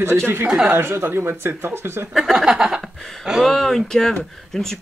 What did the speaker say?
J'ai cru que t'étais un jeu interdit au moins de 7 ans, c'est ça. Oh, une cave. Je ne suis